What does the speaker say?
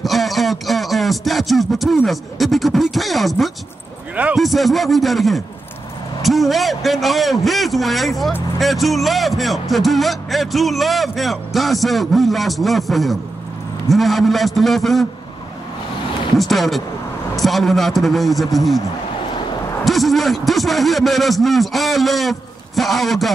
statues between us. It'd be complete chaos, Butch. You know? He says what? Read that again. To walk in all his ways and to love him. To do what? And to love him. God said we lost love for him. You know how we lost the love for him? We started following after the ways of the heathen. This right here made us lose all love for our God.